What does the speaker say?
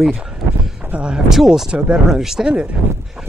We have tools to better understand it.